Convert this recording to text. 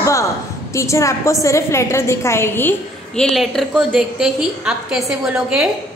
ब। टीचर आपको सिर्फ लेटर दिखाएगी, ये लेटर को देखते ही आप कैसे बोलोगे?